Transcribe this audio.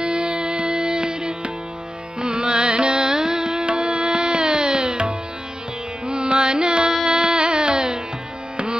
मन मन।